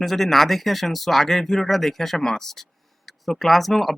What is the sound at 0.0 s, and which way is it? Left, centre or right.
Speech, centre.